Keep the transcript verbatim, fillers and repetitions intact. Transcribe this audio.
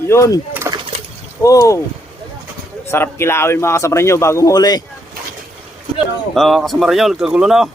Yun. Oh. Sarap kilawin mga kasamarinyo bagong huli. Oh, mga kasamarinyo, nagkagulo na.